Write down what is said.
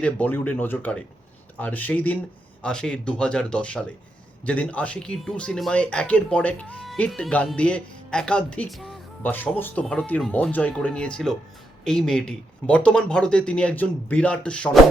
বলিউডে নজর কাড়ে। আর সেই দিন আসে 2010 সালে, যেদিন আশিকি 2 সিনেমায় একের পর এক হিট গান দিয়ে একাধিক বা সমস্ত ভারতীয় মন জয় করে নিয়েছিল এই মেয়েটি। বর্তমান ভারতে তিনি একজন বিরাট।